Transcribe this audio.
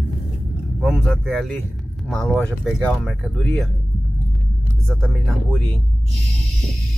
Vamos até ali, uma loja pegar uma mercadoria. Exatamente na Rua Oriente.